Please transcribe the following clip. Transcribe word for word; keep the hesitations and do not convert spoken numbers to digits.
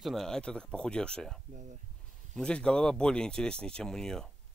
А это так похудевшая. Да, да. Ну, здесь голова более интереснее, чем у нее.